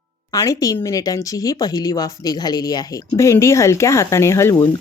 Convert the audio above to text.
आणि 3 मिनिटांची ही पहिली वाफ निघालेली आहे. भेंडी हलक्या हाताने हलवून.